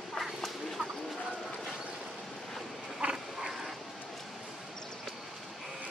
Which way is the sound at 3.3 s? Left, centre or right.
Centre.